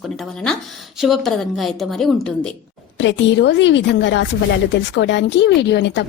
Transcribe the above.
వలన శుభప్రదంగా అయితే మరి ఉంటుంది. ప్రతిరోజు ఈ విధంగా రాశి ఫలాలు తెలుసుకోవడానికి వీడియోని.